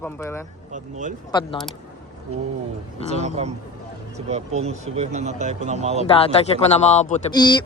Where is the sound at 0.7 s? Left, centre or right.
Right.